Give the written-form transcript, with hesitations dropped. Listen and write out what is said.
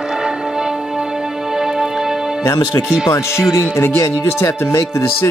Now I'm just going to keep on shooting, and again, you just have to make the decision.